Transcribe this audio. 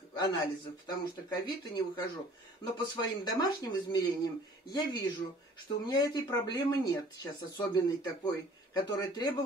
Анализов, потому что ковид и не выхожу. Но по своим домашним измерениям я вижу, что у меня этой проблемы нет сейчас, особенной такой, которая требовала.